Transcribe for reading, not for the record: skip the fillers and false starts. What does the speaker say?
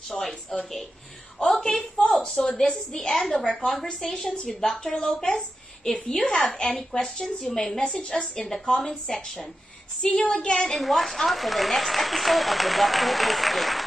Choice. Okay. Okay, folks, so this is the end of our conversations with Dr. Lopez. If you have any questions, you may message us in the comment section. See you again and watch out for the next episode of The Doctor Is In.